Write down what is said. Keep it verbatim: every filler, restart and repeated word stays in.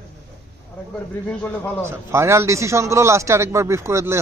আরেকবার ব্রিফিং করলে ভালো হয়। ফাইনাল ডিসিশনগুলো লাস্টে আরেকবার ব্রিফ করে দিলে।